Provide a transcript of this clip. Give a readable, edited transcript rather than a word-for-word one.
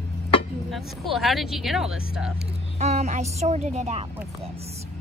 That's cool. How did you get all this stuff? I sorted it out with this.